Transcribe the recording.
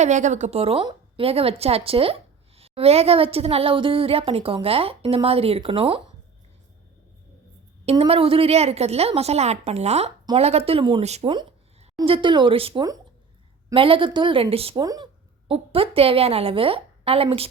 வேக வைக்க போகிறோம். வேக வச்சாச்சு. வேக வச்சது நல்லா உதிரி உதிரியாக பண்ணிக்கோங்க. இந்த மாதிரி இருக்கணும். இந்த மாதிரி உதிரி உதிரியாக இருக்கிறதுல மசாலா ஆட் பண்ணலாம். மிளகாத்தூள் 3 ஸ்பூன், மஞ்சத்தூள் 1 ஸ்பூன், மிளகுத்தூள் 2 ஸ்பூன், உப்பு தேவையான அளவு. நல்லா மிக்ஸ்.